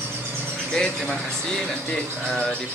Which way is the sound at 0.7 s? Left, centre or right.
Centre.